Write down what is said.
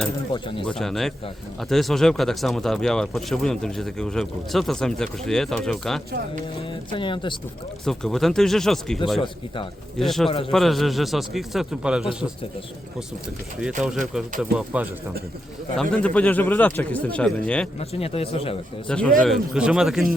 Ten bocian jest Bocianek. Tak, no. A to jest orzełka tak samo ta biała, potrzebują tam gdzie takiego orzełku. Co ta samica kosztuje, ta orzełka? Cenię ją też stówkę. Stówkę, bo ten to jest rzeszowski chyba. Rzeszowski, tak. I To jest para para rzeszowskich, co tu para rzeszowskich? Po stówce też. Po stówce kosztuje. Ta orzełka żółta była w parze z tamtym. Tamten to powiedział, że brodawczak jest ten czarny, nie? Znaczy nie, to jest orzełek. To jest Też orzełek, tylko że ma takie